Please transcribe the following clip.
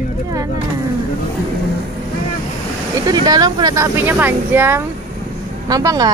Itu di dalam kereta apinya panjang. Nampak nggak?